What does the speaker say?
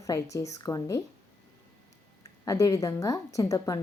Fry చేసుకోండి. అదేవిధంగా చింతపండు.